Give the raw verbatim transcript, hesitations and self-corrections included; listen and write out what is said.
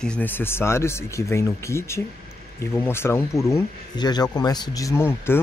Itens necessários e que vem no kit, e vou mostrar um por um e já já eu começo desmontando.